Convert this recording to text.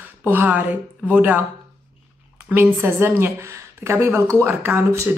Poháry, voda, mince, země. Tak já bych velkou arkánu přidala.